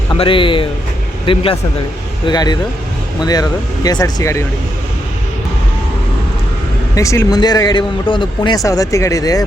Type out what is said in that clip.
ಅಂಬಾರಿ dream class ಅಂತೇಳಿ ಇದು ಗಾಡಿ. ಇದು ಮುಂದೆ ಇರೋದು KSRTC ಗಾಡಿ ನೋಡಿ. ನೆಕ್ಸ್ಟ್ ಇಲ್ಲಿ ಮುಂದೆ ಇರೋ ಗಾಡಿ ಬಂದ್ಬಿಟ್ಟು ಒಂದು ಪುಣೆ ಸವದತ್ತಿ ಗಾಡಿ ಇದೆ.